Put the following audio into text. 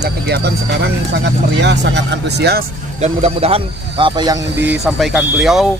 Kegiatan sekarang sangat meriah, sangat antusias, dan mudah-mudahan apa yang disampaikan beliau.